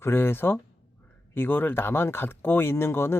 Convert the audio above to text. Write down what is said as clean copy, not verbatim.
그래서 이거를 나만 갖고 있는 거는.